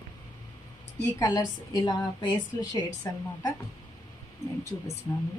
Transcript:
ఈ కలర్స్ ఇలా pastel shades అన్నమాట నేను చూపిస్తున్నాను.